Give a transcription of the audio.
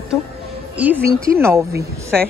8,29, certo?